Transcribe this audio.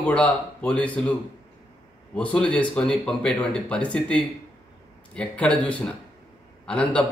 కూడా పోలీసులు వసూలు చేసుకొని పంపేటువంటి పరిస్థితి ఎక్కడ చూసినా.